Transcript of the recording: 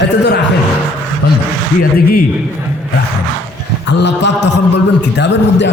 এতে তো রাখেন, কি এতে কি রাখেন। আল্লাহ পাক তখন বলবেন কিতাবের মধ্যে।